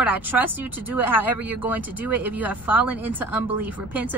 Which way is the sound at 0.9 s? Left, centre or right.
Centre.